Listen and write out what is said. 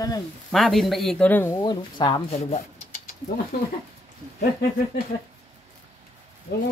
มาบินไปอีกตัวหนึ่ง โอ้ย หลุดสามสรุปแล้ว ลงมา ลงมา ลง